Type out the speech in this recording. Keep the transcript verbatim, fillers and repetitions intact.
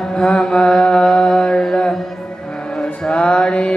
हमारा सारी।